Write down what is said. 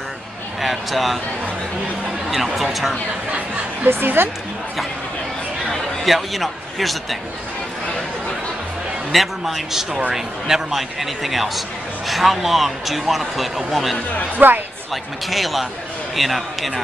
At full term. This season? Yeah. Yeah, well, you know, here's the thing. Never mind story, never mind anything else. How long do you want to put a woman like Michaela in a